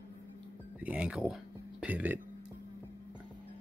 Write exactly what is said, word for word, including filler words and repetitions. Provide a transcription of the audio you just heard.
The ankle pivot.